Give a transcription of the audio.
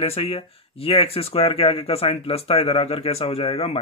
से ही है। ये एक्स स्क्वायर के आगे का साइन प्लस था, इधर आकर कैसा हो जाएगा?